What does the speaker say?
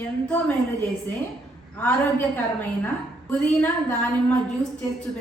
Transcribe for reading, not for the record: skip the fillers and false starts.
ఎంతో మేలు చేసే ఆరోగ్యకరమైన పుదీనా దానిమ్మ జ్యూస్ చేసి.